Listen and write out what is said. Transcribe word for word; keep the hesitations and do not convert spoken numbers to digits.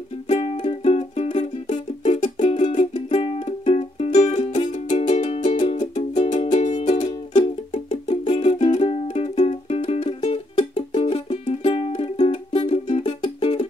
(no speech)